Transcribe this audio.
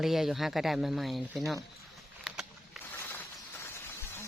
เลียอยู่ หากะได้ใหม่ๆ พี่น้อง